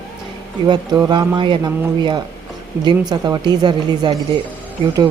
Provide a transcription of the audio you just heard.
ಇವತ್ತು ರಾಮಾಯಣ ಮೂವಿಯ ಗ್ಲಿಮ್ಸ್ ಅಥವಾ teaser release ಆಗಿದೆ ಯೂಟ್ಯೂಬ್.